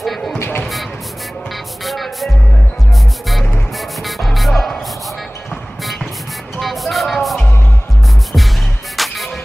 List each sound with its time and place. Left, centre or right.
0.0 s music: centre
0.4 s music: left
1.9 s music: centre
3.7 s music: centre
6.6 s music: centre
8.9 s music: centre